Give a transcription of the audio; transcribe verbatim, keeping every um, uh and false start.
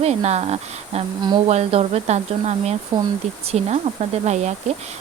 না মোবাইল ধরবে, তার জন্য আমি আর ফোন দিচ্ছি না আপনাদের ভাইয়াকে।